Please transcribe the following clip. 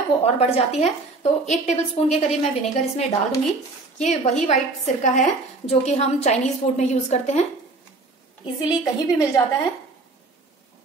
वो और बढ़ जाती है। तो 1 टेबलस्पून के करीब मैं विनेगर इसमें डाल दूंगी। ये वही व्हाइट सिरका है जो कि हम चाइनीज फूड में यूज करते हैं, इजीली कहीं भी मिल जाता है।